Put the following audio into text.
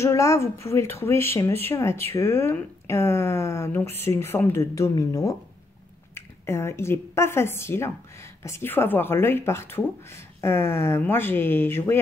Jeu-là, vous pouvez le trouver chez Monsieur Mathieu. Donc c'est une forme de domino. Il n'est pas facile parce qu'il faut avoir l'œil partout. Moi, j'ai joué.